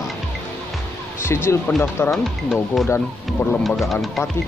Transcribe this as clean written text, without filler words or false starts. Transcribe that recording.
Sijil pendaftaran, logo dan perlembagaan parti.